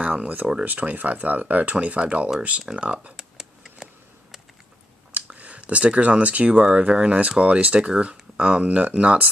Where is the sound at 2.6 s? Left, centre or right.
Centre.